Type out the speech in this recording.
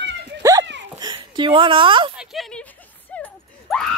Do you want off? I can't even sit up.